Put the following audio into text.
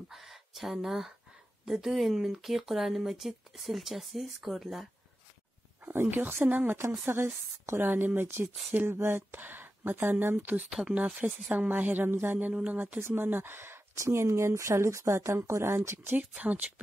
ཆ་ན། འདི་དུ་ཨིན་མིན་གྱི་ཀུར་ཨན་མ་ཇིད་སིལ་ཅེས་སི་སྐོར་ལ། མགྱོགས་སེ་ན་ང་ཏང་སག་གིས་ཀུར་ཨན་མ་ཇིད་སིལ་བད། ང་ཏང་ནམ་དུས་ཐོབ་ན་ཕེ་སེ་སང་མ་ཧེ་རམ་ཛན་ཡ་ནུ་ན་ང་ཏིས་མ་ན་ཅི་ཉན་ཉན་ཕྲ་ལུགས་པ་དང་ཀུར་ཨན་ཅིག་ཅིག་ཚང་ཅིག།